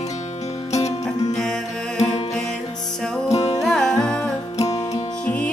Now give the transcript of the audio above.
I've never been so loved.